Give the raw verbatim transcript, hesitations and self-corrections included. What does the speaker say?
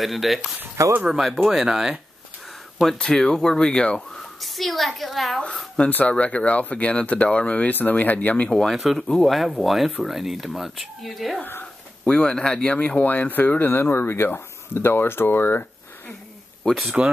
Today. However, my boy and I went to, where'd we go? See Wreck-It Ralph. Then saw Wreck-It Ralph again at the Dollar Movies, and then we had yummy Hawaiian food. Ooh, I have Hawaiian food I need to munch. You do. We went and had yummy Hawaiian food, and then where'd we go? The dollar store, mm-hmm. which is going